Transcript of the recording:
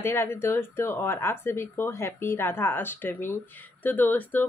राधे राधे दोस्तों, और आप सभी को हैप्पी राधा अष्टमी। तो दोस्तों,